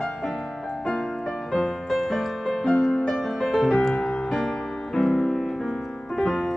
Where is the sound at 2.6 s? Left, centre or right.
Centre.